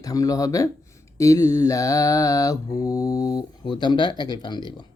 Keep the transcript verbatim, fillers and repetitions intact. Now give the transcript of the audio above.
থামলো হবে ইল্লাহু, হুতে আমরা এক টান দিব।